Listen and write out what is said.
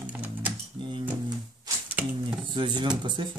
Не-не-не. Не-не. Сюда зеленый поставь.